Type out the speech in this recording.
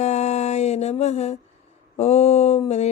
नमः. ॐ.